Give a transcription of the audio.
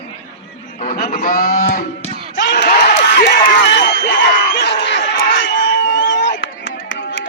Tohid ভাই।